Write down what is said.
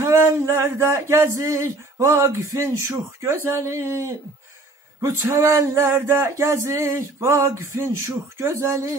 Çəmənlərdə gəzir Vaqifin şux gözəli. Bu çəmənlərdə gəzir Vaqifin şux gözəli.